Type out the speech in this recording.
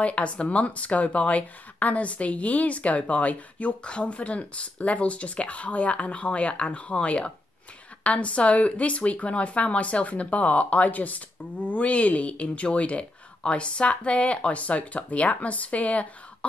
As the months go by and as the years go by, your confidence levels just get higher and higher and higher. And so this week when I found myself in the bar, I just really enjoyed it. I sat there, I soaked up the atmosphere.